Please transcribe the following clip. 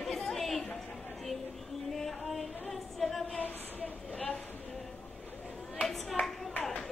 Kan se det i mine øjne, selvom jeg ikke skal det ofte. Jeg kommer.